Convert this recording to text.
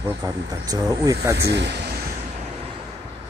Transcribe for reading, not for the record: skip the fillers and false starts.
볼까 합니다. 저 위에까지.